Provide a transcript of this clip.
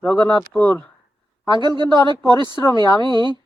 Raghunathpur. Uncle কিন্তু অনেক পরিশ্রমী। আমি